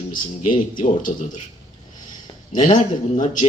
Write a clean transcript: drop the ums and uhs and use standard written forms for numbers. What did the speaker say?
Gerektiği ortadadır. Nelerdir bunlar?